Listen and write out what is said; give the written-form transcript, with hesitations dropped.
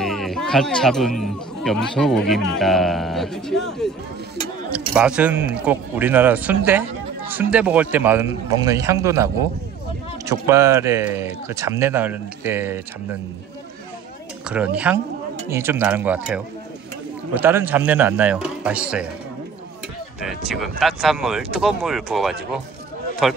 갓 잡은 염소고기입니다. 맛은 꼭 우리나라 순대? 순대 먹을 때 먹는 향도 나고 족발에 그 잡내 날 때 잡는 그런 향이 좀 나는 것 같아요. 그리고 다른 잡내는 안 나요. 맛있어요. 네, 지금 따뜻한 물, 뜨거운 물 부어가지고 덜.